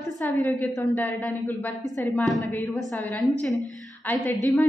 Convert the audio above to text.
10,000ಗೆ ತೊಂಡಾರ್ಡ ನಿಗುಲು ಬರ್ಪಿ ಸರಿ ಮಾರ್ನಾಗ 20,000 ಅಂಚೆನೆ ಆಯ್ತಾ ಡಿಮ್ಯಾಂಡ್.